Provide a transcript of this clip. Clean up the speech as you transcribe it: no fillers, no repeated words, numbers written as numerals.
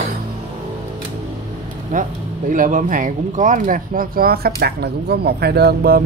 Đó, tỷ lệ bơm hàng cũng có nè, nó có khách đặt là cũng có một hai đơn bơm.